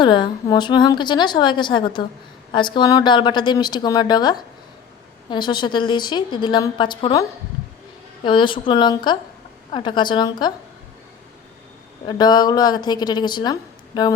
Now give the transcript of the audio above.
বন্ধুরা, মৌসুমি হোম কিচেনে সবাইকে স্বাগত। আজকে বানাবো ডাল বাটা দিয়ে মিষ্টি কুমড়ার ডগা। এখানে সর্ষে তেল দিয়েছি, দিয়ে দিলাম 5 ফোড়ন, এবারে শুকনো লঙ্কা, একটা কাঁচা লঙ্কা। ডগাগুলো আগে থেকে কেটে রেখেছিলাম। ডগার।